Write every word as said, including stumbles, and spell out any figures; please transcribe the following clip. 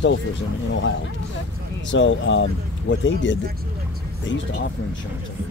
Stouffer's in, in Ohio. So um, what they did, they used to offer insurance.